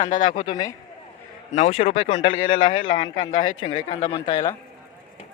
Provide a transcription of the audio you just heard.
कांदा दाखवतो मी. 900 रुपये क्विंटल गेलेला आहे. लहान कांदा आहे, चिंगळे कांदा म्हणता याला.